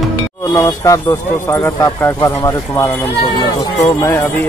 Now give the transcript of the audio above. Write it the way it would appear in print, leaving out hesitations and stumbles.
तो नमस्कार दोस्तों, स्वागत है आपका एक बार हमारे कुमार आनंद ब्लॉग में। दोस्तों मैं अभी